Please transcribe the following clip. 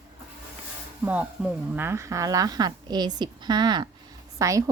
หมอกหมุ่งนะคะ รหัส A15 ไซส์